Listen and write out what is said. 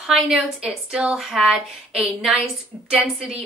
High notes, it still had a nice density.